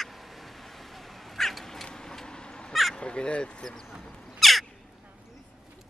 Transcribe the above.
Прогоняет всех.